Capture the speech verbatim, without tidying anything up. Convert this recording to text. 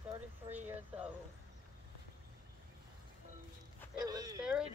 thirty-three years old. It was very